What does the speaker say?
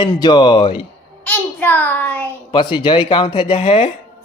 Enjoy. Enjoy. પછી જય કામ થઈ જાહે?